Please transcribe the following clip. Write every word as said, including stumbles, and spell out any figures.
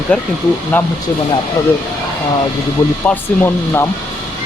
কিন্তু নাম হচ্ছে মানে আপনাদের যদি বলি পার্সিমন নাম।